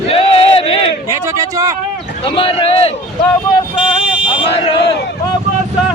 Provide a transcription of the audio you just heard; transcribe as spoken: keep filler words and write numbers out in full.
ખેંચો, ખેંચો. અમર રહે. બાબા સાહેબ અમર રહે. બાબા.